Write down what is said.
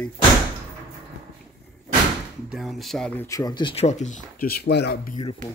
Down the side of the truck. This truck is just flat out beautiful.